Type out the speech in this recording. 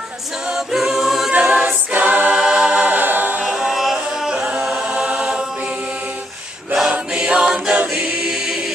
So blue the sky. Love me on the.